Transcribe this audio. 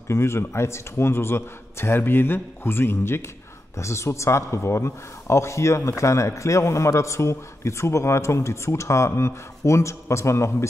Gemüse- und Ei-Zitronensoße Terbiyeli Kuzu Incik. Das ist so zart geworden. Auch hier eine kleine Erklärung immer dazu, die Zubereitung, die Zutaten und was man noch ein bisschen